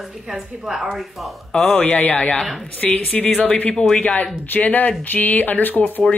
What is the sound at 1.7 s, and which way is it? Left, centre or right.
Speech, left.